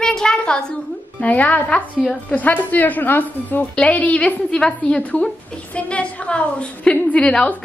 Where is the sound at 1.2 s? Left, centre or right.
Left.